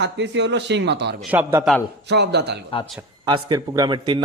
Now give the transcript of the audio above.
7 পিসই হলো শিং মাথার গরু। সব দাতাল। সব দাতাল গরু। আচ্ছা, আজকের প্রোগ্রামের 3।